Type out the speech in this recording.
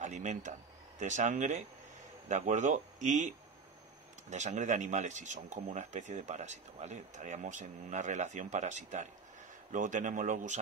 Alimentan de sangre, ¿de acuerdo? Y de sangre de animales, y son como una especie de parásito, ¿vale? Estaríamos en una relación parasitaria. Luego tenemos los gusanos.